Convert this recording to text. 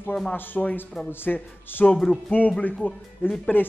Informações para você sobre o público. Ele